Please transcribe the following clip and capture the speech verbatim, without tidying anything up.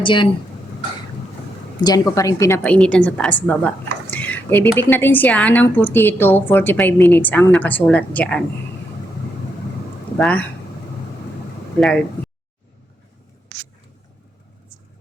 Dyan. Dyan ko pa rin pinapainitan sa taas baba. E, bibik natin siya ng forty to forty-five minutes ang nakasulat dyan. Diba? Lard.